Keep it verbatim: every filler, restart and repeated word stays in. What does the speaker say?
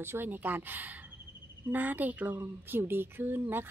ช่วยในการ หน้าเด็กลงผิวดีขึ้นนะคะ